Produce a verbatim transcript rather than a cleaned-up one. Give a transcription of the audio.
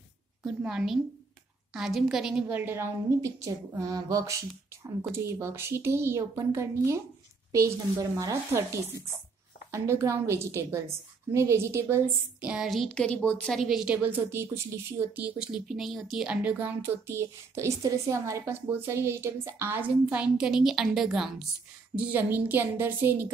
Good morning. आज हम करेंगे world around me picture worksheet. हमको जो ये वर्कशीट है ये ओपन करनी है। पेज नंबर हमारा thirty six, underground vegetables. हमने वेजिटेबल्स रीड करी, बहुत सारी वेजिटेबल्स होती है, कुछ लीफी होती है, कुछ लीफी नहीं होती है, अंडरग्राउंड होती है। तो इस तरह से हमारे पास बहुत सारी वेजिटेबल्स। आज हम फाइंड करेंगे अंडरग्राउंड्स, जो ज़मीन के अंदर से निकल।